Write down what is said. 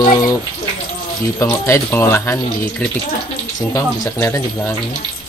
Saya di pengolahan di keripik singkong bisa kelihatan di belakang ini.